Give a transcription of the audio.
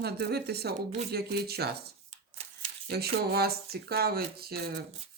Дивитися у будь-який час. Якщо вас цікавить.